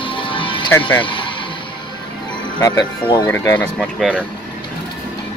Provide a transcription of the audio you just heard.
10 cents. Not that 4 would have done us much better.